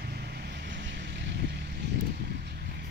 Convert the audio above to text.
(no speech)